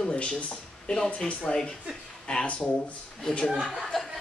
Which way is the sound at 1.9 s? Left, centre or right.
Right.